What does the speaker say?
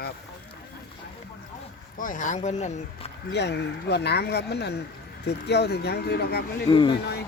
ห้อยหางเพิ่นนั่นเลี้ยงลวดน้ำครับมันนั่นถือเกี้ยวถือหยังคือแล้วครับมันเลยหลุดหน่อย